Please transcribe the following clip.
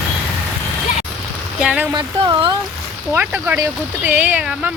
எனக்கு மட்டும் ஓட்ட கொடையை குத்துட்டு எங்கள் அம்மா.